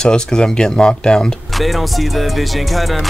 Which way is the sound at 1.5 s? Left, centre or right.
Centre.